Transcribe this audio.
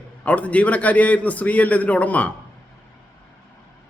അവിടുത്തെ ജീവനക്കാരിയായിരുന്ന സ്ത്രീയല്ലേ ഇതിന്റെ ഉടമ?